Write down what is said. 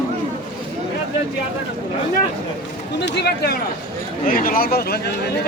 তুমি।